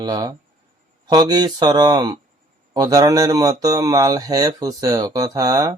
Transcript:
Foggy সরম উদাহরণের মতো মাল হে ফুসেও কথা।